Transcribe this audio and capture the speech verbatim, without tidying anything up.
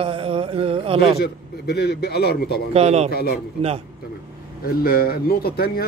alarm. ب alarm طبعا. ك alarm. ك alarm طبعا. نعم. تمام. ال- النقطة الثانية.